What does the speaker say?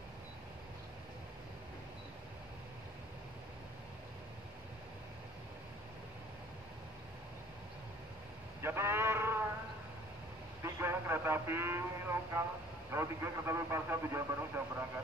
Jalur 3 kereta api lokal, jalur 3 kereta api Parcel tujuan Bandung siap berangkat.